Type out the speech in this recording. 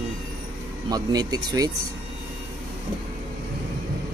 Magnetic switch.